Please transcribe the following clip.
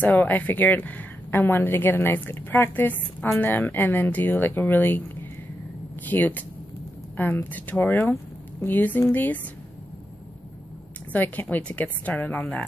So I figured I wanted to get a nice good practice on them and then do like a really cute tutorial using these. So I can't wait to get started on that.